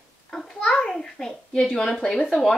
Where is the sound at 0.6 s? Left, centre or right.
Left.